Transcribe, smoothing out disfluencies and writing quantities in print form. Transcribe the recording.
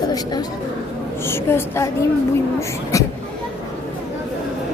Arkadaşlar, şu gösterdiğim buymuş.